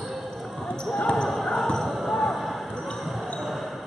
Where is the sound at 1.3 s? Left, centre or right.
Centre.